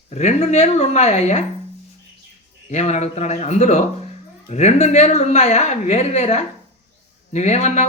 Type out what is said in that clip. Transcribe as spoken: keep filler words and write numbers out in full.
రెండు నేనులు ఉన్నాయా అయ్యా? ఏమని అడుగుతున్నాడు ఆయన? అందులో రెండు నేనులు ఉన్నాయా? అవి వేరు వేరా? నువ్వేమన్నావు?